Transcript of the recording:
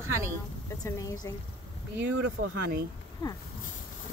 Honey. Wow, that's amazing. Beautiful honey. Huh.